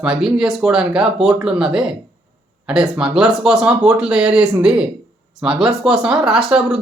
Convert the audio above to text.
Smuggling చేసుకోవడానికా పోర్ట్లు ఉన్నది? అంటే smugglers కోసమా పోర్ట్లు తయారు చేసింది? స్మగ్లర్స్ కోసమా రాష్ట్ర అభివృద్ధి?